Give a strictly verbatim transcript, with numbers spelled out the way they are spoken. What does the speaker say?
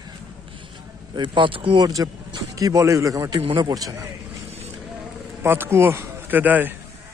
এই পাতকুয়োর যে কি বলে এগুলোকে আমার ঠিক মনে পড়ছে না, পাতকুয়োতে দেয়।